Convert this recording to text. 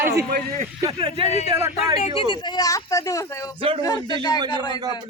म्हणजे ज्याची त्याला काय Birthday दिदीचा आजचा दिवस आहे हो. घरचं जडवून दिली काय करायचं? म्हणजे मग आपलं.